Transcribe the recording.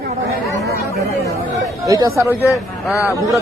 এইটা স্যার ওই যে।